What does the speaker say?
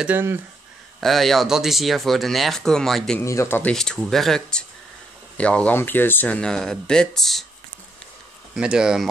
Bedden. Ja, dat is hier voor de airco, maar ik denk niet dat dat echt goed werkt. Ja, lampjes, een bed. Met een